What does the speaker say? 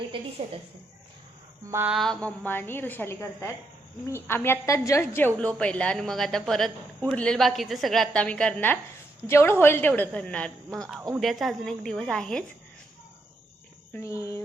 इथे दिसत असेल. मम्मा आणि ऋषाली करतायत. आम्ही आत्ता जस्ट जेवलो पहिला आणि मग आता परत उरलेलं बाकीचं सगळं आत्ता आम्ही करणार. जेवढं होईल तेवढं करणार. मग उद्याचा अजून एक दिवस आहेच. आणि.